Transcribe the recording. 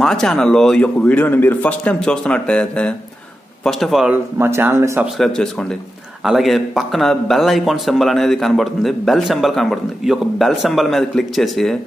మా ఛానల్లో ఈ యొక్క వీడియోని మీరు ఫస్ట్ టైం చూస్తున్నట్టయితే first of all మా ఛానల్ని సబ్స్క్రైబ్ చేసుకోండి. అలాగే పక్కన bell icon symbol అనేది కనబడుతుంది, బెల్ సింబల్ కనబడుతుంది. ఈ యొక్క బెల్ సింబల్ మీద క్లిక్ చేసి.